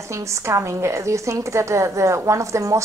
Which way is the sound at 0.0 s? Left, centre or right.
Right.